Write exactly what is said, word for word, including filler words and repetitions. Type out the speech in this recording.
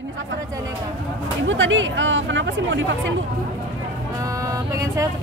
AstraZeneca. Ibu tadi uh, kenapa sih mau divaksin, Bu? Uh, pengen sehat.